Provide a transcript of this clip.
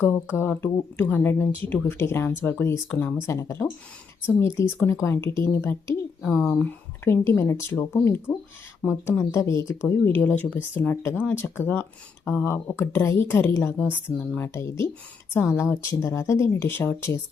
ఒక 200 నుంచి 250 గ్రామ్స్ వరకు తీసుకున్నాము శనగలు. సో మీరు తీసుకున్న క్వాంటిటీని బట్టి 20 మినిట్స్ లోపు మీకు మొత్తం అంతా వేగిపోయి వీడియోలో చూపిస్తున్నట్టుగా చక్కగా ఒక డ్రై కర్రీ లాగా వస్తుందన్నమాట ఇది. సో అలా వచ్చిన తర్వాత దీన్ని డిష్ అవుట్.